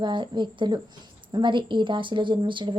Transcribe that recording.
వ్యక్తులు. మరి ఈ రాశిలో జన్మించిన.